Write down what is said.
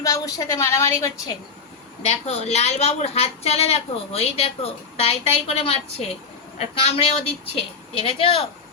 বাবুর সাথে মারামারি করছেন। দেখো লালবাবুর হাত চলে, দেখো ওই দেখো, তাই তাই করে মারছে আর কামড়েও দিচ্ছে, দেখেছো?